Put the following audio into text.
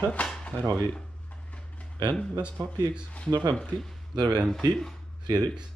Här har vi en Vespa PX 150. Där har vi en till, Fredriks.